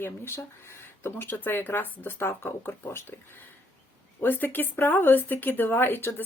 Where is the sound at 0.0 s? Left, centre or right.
Left.